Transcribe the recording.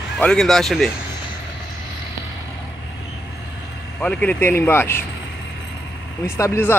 Olha o guindaste ali. Olha o que ele tem ali embaixo. Um estabilizador.